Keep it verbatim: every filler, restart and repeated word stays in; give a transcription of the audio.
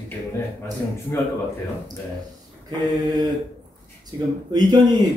때문에 말씀 중요할 것 같아요. 네. 그 지금 의견이.